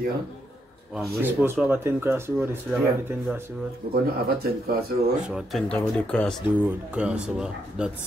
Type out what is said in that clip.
Yeah. We're supposed to have a tent cross the road. You still have a tent cross the road? We're going to have a tent cross the road. So a tent over the cross the road, cross over that.